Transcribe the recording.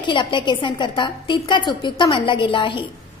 देखील आपल्या केसांकरता तितकाच उपयुक्त मानला गेला आहे.